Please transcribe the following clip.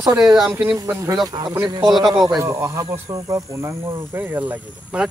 এই আমখিনি ধৰি লওক আপুনি ফল এটা পাব পাৰিব। অহা বছৰৰ পৰা পূৰ্ণাংগ ৰূপে ইয়াত লাগিব। মানে।